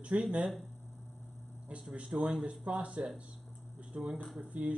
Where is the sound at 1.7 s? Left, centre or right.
Right.